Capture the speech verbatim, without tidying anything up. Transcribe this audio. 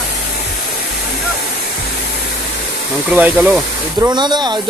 अंकुर भाई चलो इधरों ना।